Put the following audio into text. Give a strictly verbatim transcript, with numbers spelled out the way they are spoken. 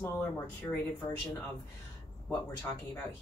Smaller, more curated version of what we're talking about.